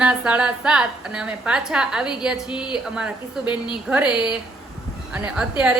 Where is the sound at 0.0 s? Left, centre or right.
Centre.